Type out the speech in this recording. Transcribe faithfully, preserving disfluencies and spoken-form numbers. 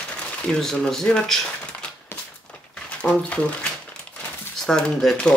I u zamrzivač. Onda tu stavim da je to.